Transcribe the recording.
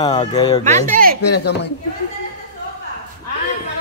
Ok, ok. Mande. Pero está muy...